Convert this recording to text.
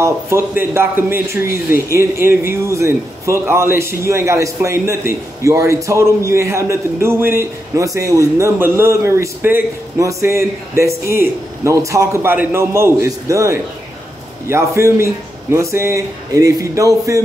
Fuck that documentaries and interviews and fuck all that shit. You ain't gotta explain nothing. You already told them you ain't have nothing to do with it. You know what I'm saying? It was nothing but love and respect. You know what I'm saying? That's it. Don't talk about it no more. It's done. Y'all feel me? You know what I'm saying? And if you don't feel